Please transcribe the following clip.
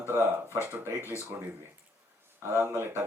ನಂತರ first title ಇಸ್ಕೊಂಡಿದ್ವಿ. ಅದಾದಮೇಲೆ.